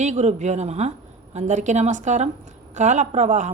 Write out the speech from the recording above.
శ్రీ గురుభ్యో నమః. అందరికీ నమస్కారం. కాలప్రవాహం.